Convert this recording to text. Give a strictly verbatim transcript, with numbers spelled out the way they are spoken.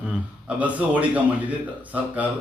ആ ബസ് ഓടിക്കാൻ വേണ്ടിയിട്ട് സർക്കാർ.